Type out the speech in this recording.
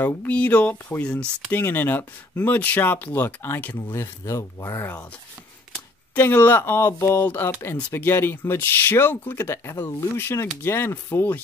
Weedle, poison stinging it up. Mudshop, look, I can live the world. Tangela all balled up in spaghetti. Machoke, look at the evolution again. Full